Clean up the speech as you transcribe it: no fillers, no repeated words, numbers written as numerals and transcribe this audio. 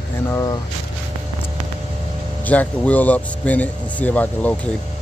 And jack the wheel up, spin it, and see if I can locate it.